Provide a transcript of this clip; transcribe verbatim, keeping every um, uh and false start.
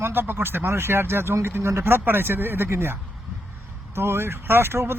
মন্তব্য করছে মালয়েশিয়ার যে জঙ্গি তিনজনকে ফেরত পাঠাইছে এদেরকে নিয়ে। তো স্বরাষ্ট্র।